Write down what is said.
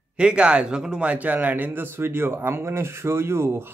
Hey guys, welcome to my channel, and in this video I'm gonna show you